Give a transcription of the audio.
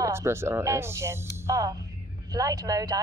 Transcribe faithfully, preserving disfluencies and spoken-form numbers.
Express R S. Engine off. Flight mode.